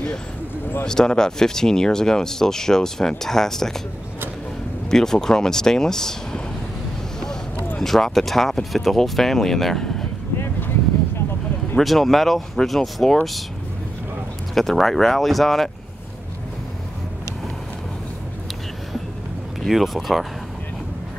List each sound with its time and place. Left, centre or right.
0.8 s speech: centre
4.9 s speech: centre
7.8 s speech: centre
11.8 s speech: centre
14.5 s speech: centre
19.6 s speech: centre